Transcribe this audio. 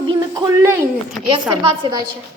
Robimy kolejny taki I sam. obserwację dajcie.